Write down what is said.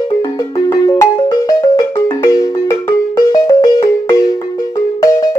(no speech)